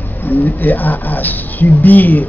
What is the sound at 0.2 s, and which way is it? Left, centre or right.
Speech, left.